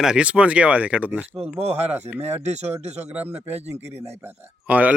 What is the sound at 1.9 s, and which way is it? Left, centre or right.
Speech, right.